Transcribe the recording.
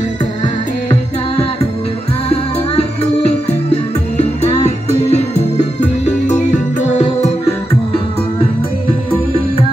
Gae karo aku nanging atimu dinggo wong liya.